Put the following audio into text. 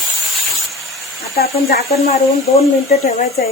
आता आपण झाकण मारून 2 मिनिटं ठेवायचं आहे.